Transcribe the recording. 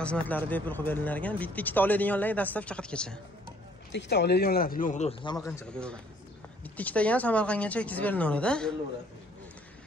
Xizmatlari bepul qilib berilar ekan. Bitta ikkita oladiganlarga доставка qayergacha? Bitta ikkita oladiganlarni telefon qilaversin, Samarqandcha qilib beraveramiz. Bitta ikkitaga ham Samarqandgacha yetkazib berilaveradi. Berilaveradi.